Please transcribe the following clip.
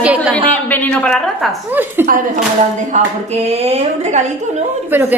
¿Tiene veneno para ratas? A lo mejor me lo han dejado porque es un regalito, ¿no? Pero que